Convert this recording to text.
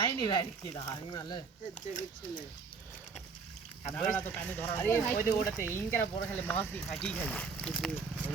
আইনি ভাই কি দা। আরে ওই ওটাতে ইনকারা বড় খালি মাছ দিয়ে খাইতেই খাইবে।